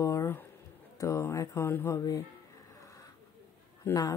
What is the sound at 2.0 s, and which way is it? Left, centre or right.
Speech, left.